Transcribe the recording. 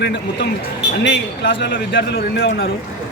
మొత్తం అన్ని క్లాసులలో విద్యార్థులు రెండుగా ఉన్నారు.